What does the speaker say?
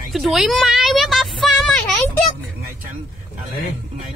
ជួយម៉ាយវាបាហ្វាម៉ាយហែងទៀត ថ្ងៃច័ន្ទឥឡូវថ្ងៃ។